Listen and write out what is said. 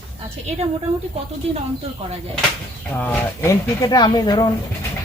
আচ্ছা, এটা মোটামুটি কতদিন অন্তর করা যায়? এনপিকেটা আমি ধরুন